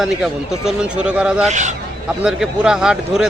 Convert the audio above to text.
কেমন। তো চলুন শুরু করা যাক, আপনাদেরকে পুরা হাট ঘুরে।